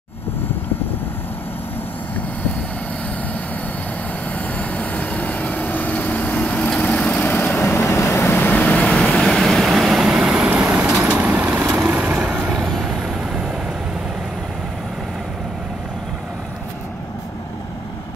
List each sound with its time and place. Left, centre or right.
4.6 s vehicle: left
7.8 s vehicle: left
8.9 s vehicle: centre
10.1 s vehicle: centre
11.6 s vehicle: centre
11.9 s vehicle: right
12.8 s vehicle: centre